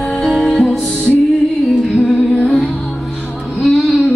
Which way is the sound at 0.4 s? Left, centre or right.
Centre.